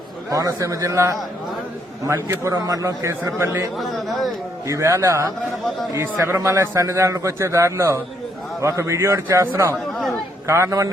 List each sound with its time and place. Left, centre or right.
0.3 s a man's voice: right
2.5 s a man's voice: right
3.8 s speech: centre
4.7 s a man's voice: right